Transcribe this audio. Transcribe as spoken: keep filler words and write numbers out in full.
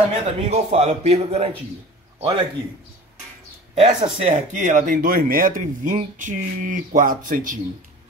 Ferramenta minha, igual eu falo, eu perco a garantia. Olha aqui. Essa serra aqui, ela tem dois metros e vinte e quatro centímetros.